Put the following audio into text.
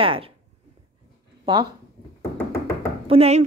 Bax. Bu nəyin?